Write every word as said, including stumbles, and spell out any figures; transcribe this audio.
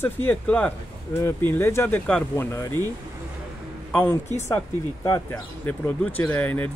Să fie clar, prin legea decarbonării au închis activitatea de producere a energiei.